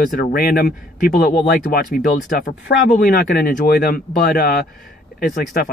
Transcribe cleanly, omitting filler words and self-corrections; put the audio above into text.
That are random. People that will like to watch me build stuff are probably not going to enjoy them, but it's like stuff.